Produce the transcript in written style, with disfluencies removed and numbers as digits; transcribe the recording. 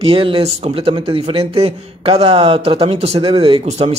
Piel es completamente diferente. Cada tratamiento se debe de customizar.